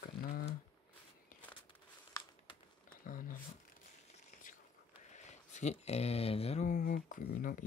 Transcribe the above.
かな。77。次、05組の。